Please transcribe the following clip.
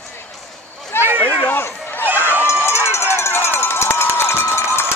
There you go.